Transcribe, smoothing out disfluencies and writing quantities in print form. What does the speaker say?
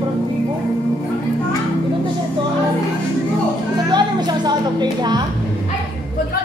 Ito siya ito. Sa duwan mo siya sa auto play ha? Ay, control.